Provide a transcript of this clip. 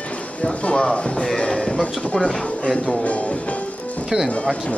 であとは、まあ、ちょっとこれ、去年の秋の。